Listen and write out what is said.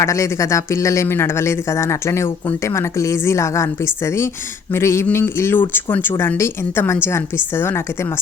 పడలేదు కదా, పిల్లలేమి నడవలేదు కదా అని అట్లనే ఊకుంటే మనకు లేజీ లాగా అనిపిస్తుంది. మీరు ఈవినింగ్ ఇల్లు ఊడ్చుకొని చూడండి, ఎంత మంచిగా అనిపిస్తుందో. నాకైతే మస్తు.